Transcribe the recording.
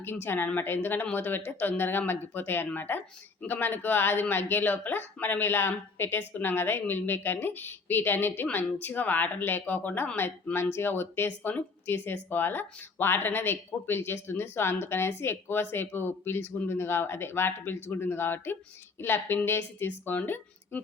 మగ్గించాను అనమాట. ఎందుకంటే మూత పెడితే తొందరగా మగ్గిపోతాయి అనమాట. ఇంకా మనకు అది మగ్గే లోపల మనం ఇలా పెట్టేసుకున్నాం కదా ఈ మిల్ మేకర్ని, వీటన్నిటి మంచిగా వాటర్ లేకోకుండా మంచిగా ఒత్తేసుకొని తీసేసుకోవాలి. వాటర్ అనేది ఎక్కువ పీల్చేస్తుంది. సో అందుకనేసి ఎక్కువసేపు పీల్చుకుంటుంది అదే వాటర్ పీల్చుకుంటుంది కాబట్టి ఇలా పిండేసి తీసుకోండి.